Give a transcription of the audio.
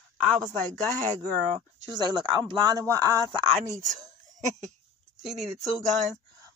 I was like, go ahead, girl. She was like, look, I'm blind in one eye, so I need two. She needed two guns.